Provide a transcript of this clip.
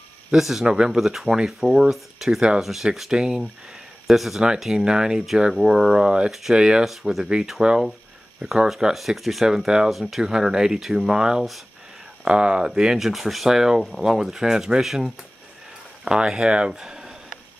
This is November the 24th, 2016. This is a 1990 Jaguar XJS with a V12. The car's got 67,282 miles. The engine's for sale along with the transmission. I have